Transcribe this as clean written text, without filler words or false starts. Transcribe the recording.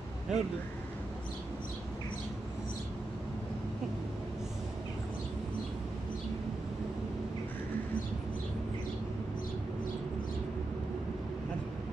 Ne oldu?